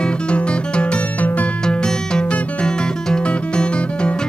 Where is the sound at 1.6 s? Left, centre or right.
Centre.